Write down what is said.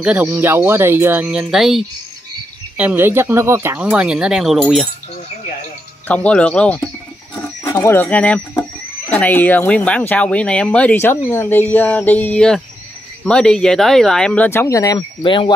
Cái thùng dầu á thì nhìn thấy em nghĩ chắc nó có cặn quá, nhìn nó đang thù lùi à. Không có lượt luôn, không có lượt nha anh em. Cái này nguyên bản sao bị này em mới đi sớm, mới đi về tới là em lên sóng cho anh em. Bị hôm qua.